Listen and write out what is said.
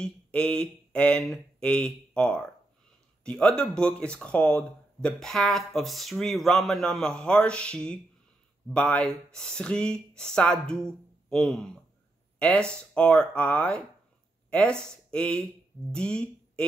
Ganar. The other book is called The Path of Sri Ramana Maharshi by Sri Sadhu Om. Sri Sadhu.